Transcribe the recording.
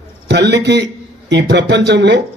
తల్లికి ఈ ప్రపంచంలో.